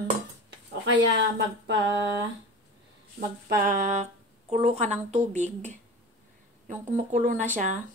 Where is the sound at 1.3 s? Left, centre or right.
Right.